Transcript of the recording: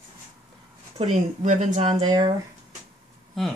Putting ribbons on there.